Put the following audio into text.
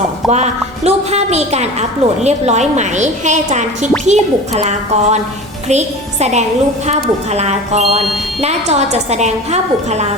อบว่ารูปภาพมีการอัปโหลดเรียบร้อยไหม ให้อาจารย์คลิกที่บุคลากร คลิกแสดงรูปภาพบุคลากร หน้าจอจะแสดงภาพบุคลา